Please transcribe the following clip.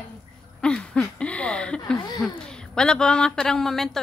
Bueno, pues vamos a esperar un momento.